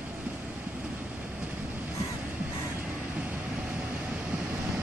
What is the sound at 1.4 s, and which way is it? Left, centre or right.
Vehicle, right.